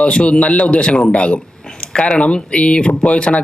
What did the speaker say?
നല്ല ഉദ്ദേശങ്ങളുണ്ടാകും. കാരണം ഈ ഫുഡ് പോയ്സണൊക്കെ.